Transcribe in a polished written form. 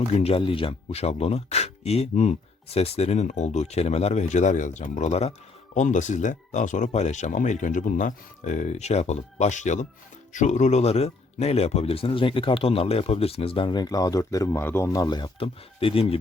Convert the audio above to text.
Güncelleyeceğim bu şablonu. K, I, N seslerinin olduğu kelimeler ve heceler yazacağım buralara. Onu da sizle daha sonra paylaşacağım. Ama ilk önce bununla şey yapalım, başlayalım. Şu ruloları neyle yapabilirsiniz? Renkli kartonlarla yapabilirsiniz. Ben renkli A4'lerim vardı, onlarla yaptım. Dediğim gibi.